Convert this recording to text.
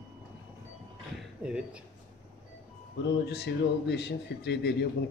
Evet. Bunun ucu sivri olduğu için filtreyi deliyor. Bunu